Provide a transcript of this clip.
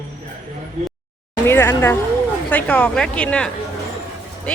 มีแต่อันใดไส้กรอกแล้วกินอ่ะ